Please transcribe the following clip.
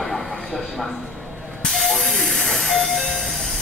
発車します。ご注意ください。